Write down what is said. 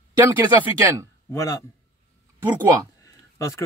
T'aimes que les Africaines? Voilà. Pourquoi? Parce que